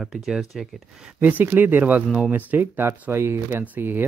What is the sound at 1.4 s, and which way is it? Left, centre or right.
Speech, right.